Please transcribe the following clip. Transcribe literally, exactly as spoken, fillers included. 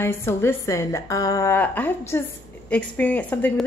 So listen, uh, I've just experienced something really